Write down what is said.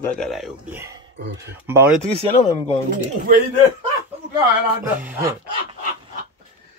Bagay la yo byen. Ok. M pa yon elektrisyen non, men m gen yon ide. Ou gen ide? Ou travay ladan.